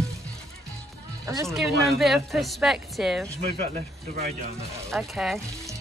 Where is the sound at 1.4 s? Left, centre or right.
Centre.